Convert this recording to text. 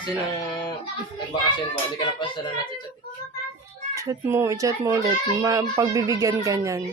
Kasi nung nagbakasyon po, hindi ko na pa sila na-chat. Chat mo, i-chat mo ulit. Pagbibigyan ka niyan.